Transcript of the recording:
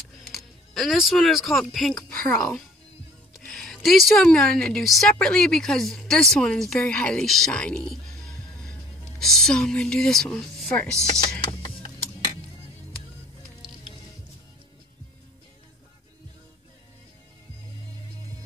And this one is called Pink Pearl. These two I'm going to do separately because this one is very highly shiny. So I'm going to do this one first.